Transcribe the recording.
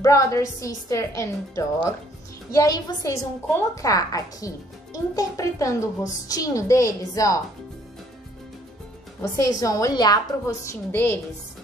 Brother, sister and dog. E aí vocês vão colocar aqui, interpretando o rostinho deles, ó. Vocês vão olhar pro rostinho deles.